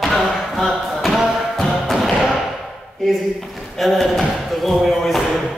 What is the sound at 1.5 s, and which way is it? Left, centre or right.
Music, centre.